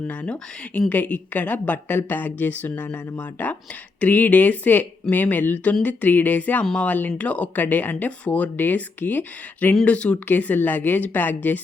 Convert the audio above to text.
ఇంకా ఇక్కడ బట్టలు ప్యాక్ చేస్తున్నాను అనమాట. 3 డేసే మేము వెళ్తుంది, 3 డేసే. అమ్మ వాళ్ళ ఇంట్లో ఒక డే, అంటే 4 డేస్కి 2 సూట్ కేసులు లగేజ్ ప్యాక్ చేసి.